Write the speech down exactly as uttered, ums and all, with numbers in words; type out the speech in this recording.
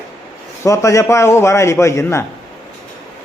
स्वतःच्या पाया उभा राहिली पाहिजे ना.